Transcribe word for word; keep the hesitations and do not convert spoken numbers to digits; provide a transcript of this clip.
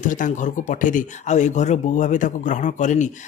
ଥରେ ତାଙ୍କ ଘରକୁ ପଠେଇଦେଇ ଆଉ ଏ ଘରର ବୋହୂ ଭାବେ ତାକୁ ଗ୍ରହଣ କରେନି।